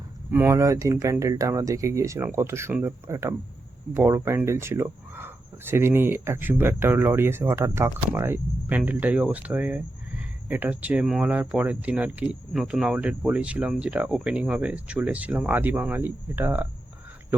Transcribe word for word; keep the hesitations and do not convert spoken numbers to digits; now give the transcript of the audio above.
মহালয়ার দিন প্যান্ডেলটা আমরা দেখে গিয়েছিলাম, কত সুন্দর একটা বড় প্যান্ডেল ছিল। সেদিনই এক একটা লরি এসে হঠাৎ ধাক্কা মারায় প্যান্ডেলটাই অবস্থা হয়ে যায়। এটা হচ্ছে মহালয়ার পরের দিন আর কি, নতুন আউটলেট বলেছিলাম যেটা ওপেনিং হবে, চলে এসেছিলাম আদি বাঙালি। এটা।